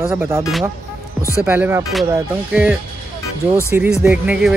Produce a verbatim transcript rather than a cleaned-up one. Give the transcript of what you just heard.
सा बता दूंगा। उससे पहले मैं आपको बता देता हूँ कि जो सीरीज़ देखने की।